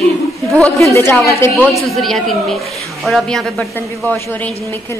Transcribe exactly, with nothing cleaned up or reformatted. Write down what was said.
बहुत गंदे चावल थे, बहुत सुसरियाँ थी इनमें। और अब यहाँ पे बर्तन भी वॉश हो रहे हैं जिनमें।